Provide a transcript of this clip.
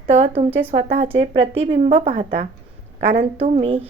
तुमचे स्वतःचे प्रतिबिंब पाहता, कारण तुम्ही.